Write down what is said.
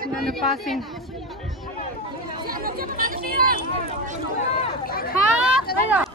ꯅꯨꯄꯥꯁꯤꯡ꯫